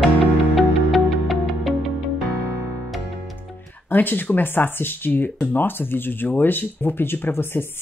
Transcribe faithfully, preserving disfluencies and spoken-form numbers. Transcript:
Antes de começar a assistir o nosso vídeo de hoje, vou pedir para você se